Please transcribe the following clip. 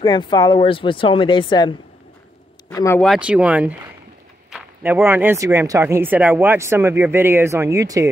Instagram followers was told me, they said, I watch you on, now we're on Instagram talking. He said, I watched some of your videos on YouTube.